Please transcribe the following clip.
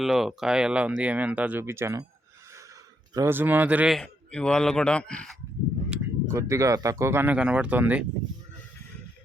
కాయ ఎలా ఉంది ఏమంతా చూపించాను. రోజు మాదిరి ఇవాళ కూడా కొద్దిగా తక్కువగానే కనబడుతుంది.